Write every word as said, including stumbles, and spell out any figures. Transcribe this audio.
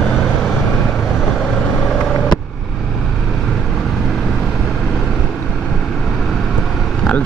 I'll